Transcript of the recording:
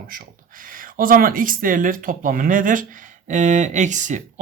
Oldu. O zaman x değerleri toplamı nedir? Eksi.